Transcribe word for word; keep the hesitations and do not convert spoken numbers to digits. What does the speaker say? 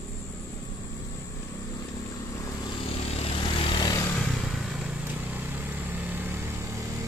(no speech)